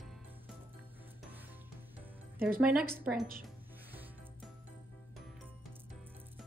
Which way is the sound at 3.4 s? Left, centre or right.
Centre.